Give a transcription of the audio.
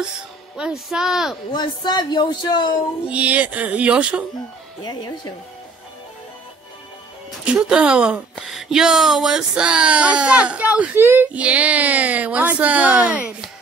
What's up? What's up, Yosho? Yeah, Yosho? Yeah, Yosho. Shut the hell up. Yo, what's up? What's up, Yoshi? Yeah, what's up? Good?